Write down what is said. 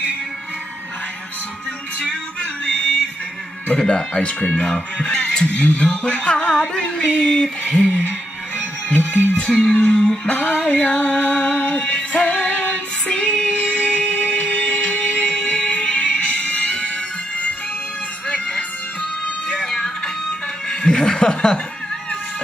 I have something to believe in. Look at that ice cream now. Do you know what I believe in? Look into my eyes and see. Yeah.